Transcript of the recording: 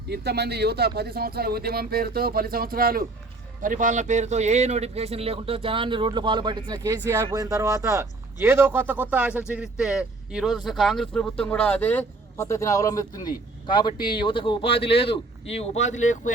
ఇంతమంది యువత 10 సంవత్సరాల ఉద్యమం పేరుతో, 10 సంవత్సరాలు పరిపాలన పేరుతో ఏ నోటిఫికేషన్ లేకుండా జనాన్ని రోడ్ల పాలు పట్టించిన కేసీఆర్ పోయిన తర్వాత ఏదో కొత్త కొత్త ఆశలు చిగురిస్తే ఈ రోజు కాంగ్రెస్ ప్రభుత్వం కూడా అదే పద్ధతిని అవలంబిస్తుంది. కాబట్టి యువతకు ఉపాధి లేదు. ఈ ఉపాధి లేకపోయిన.